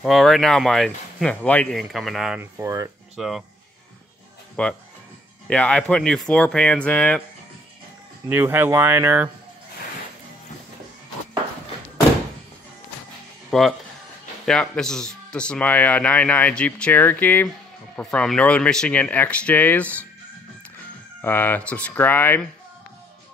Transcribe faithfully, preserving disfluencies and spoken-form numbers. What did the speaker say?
Well, right now my light ain't coming on for it, so. But yeah, I put new floor pans in it, new headliner. But yeah, this is this is my uh, ninety-nine Jeep Cherokee. We're from Northern Michigan X J's. Uh, subscribe.